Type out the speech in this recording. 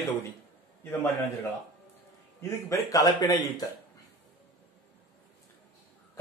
தொகுதி இதை மாதிரி நினைச்சிருக்கலாம். இதுக்கு பேர் கலப்பின ஈத்தர்.